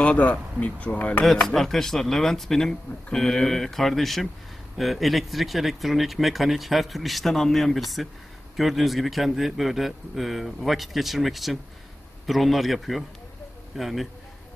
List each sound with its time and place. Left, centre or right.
0.0 s speech: left
1.2 s speech: centre